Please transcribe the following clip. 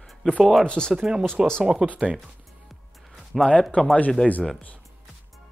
Ele falou: Laércio, você treina musculação há quanto tempo? Na época, mais de 10 anos.